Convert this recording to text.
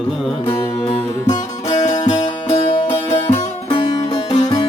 Dolanır.